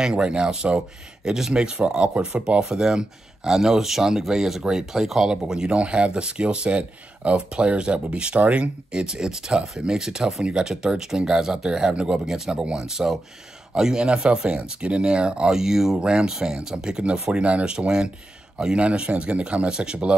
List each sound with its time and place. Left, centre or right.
0.0 s speech: centre
5.5 s speech: centre